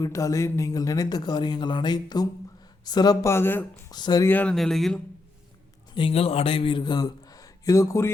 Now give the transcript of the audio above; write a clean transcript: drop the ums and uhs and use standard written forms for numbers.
விட்டாலே நீங்கள் நினைத்த காரியங்கள் அனைத்தும் சிறப்பாக சரியான நிலையில் நீங்கள் அடைவீர்கள். இதற்குரிய.